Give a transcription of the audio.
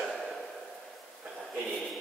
Lakini.